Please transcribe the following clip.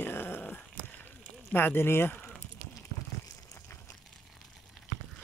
معدنية.